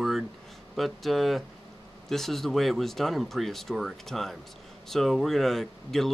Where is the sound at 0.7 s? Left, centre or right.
Centre.